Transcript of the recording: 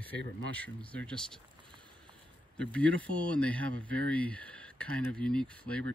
Favorite mushrooms. They're beautiful and they have a very kind of unique flavor.